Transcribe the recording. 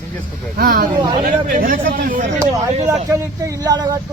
5 లక్షలు ఇస్తే ఇల్లు అడగట్టు.